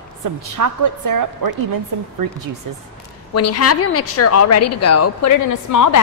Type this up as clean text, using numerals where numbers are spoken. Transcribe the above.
Some chocolate syrup, or even some fruit juices. When you have your mixture all ready to go, put it in a small